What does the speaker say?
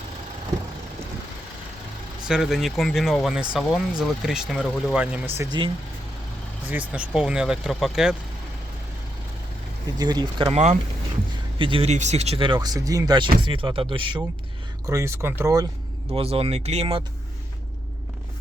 Всередині комбінований салон з електричними регулюваннями сидінь. Звісно ж, повний електропакет, підігрів керма, підігрів всіх чотирьох сидінь, датчик світла та дощу, круїз-контроль, двозонний клімат.